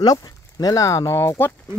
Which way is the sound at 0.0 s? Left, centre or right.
Left.